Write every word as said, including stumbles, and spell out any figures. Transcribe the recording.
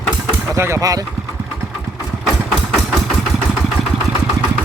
เอาทางกับผ้าดิ